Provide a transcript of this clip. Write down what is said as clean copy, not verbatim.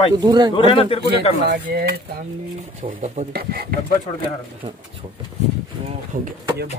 तो दूर रहना, तेरे को क्या करना है? सामने छोड़ डब्बा दे, डब्बा छोड़ दे। हाँ छोड़, हो गया। ये।